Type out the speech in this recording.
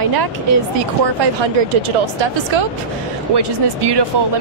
My neck is the Core 500 digital stethoscope, which is this beautiful